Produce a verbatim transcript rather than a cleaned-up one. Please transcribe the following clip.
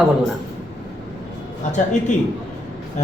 বলবো না। আচ্ছা ইতি।